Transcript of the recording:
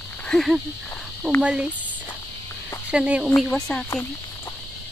Umalis. Siya na yung umiwas sa akin.